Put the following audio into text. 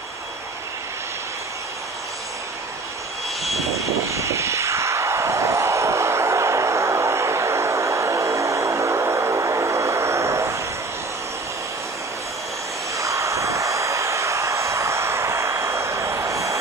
(no speech)